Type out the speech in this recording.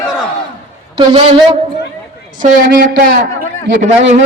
তো যাই হোক, সেই আমি একটা গীত গাই।